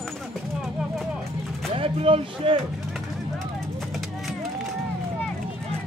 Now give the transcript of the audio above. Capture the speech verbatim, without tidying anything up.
Nie broń się!